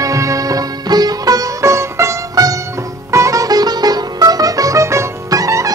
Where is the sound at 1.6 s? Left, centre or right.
Right.